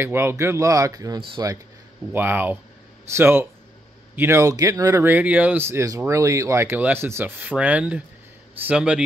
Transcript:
Well, good luck. And it's like, wow. So, you know, getting rid of radios is really like, unless it's a friend, somebody.